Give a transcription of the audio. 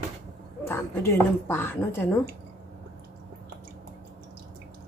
ตามไปด้วยน้ำปลาเนาะจ้ะเนาะ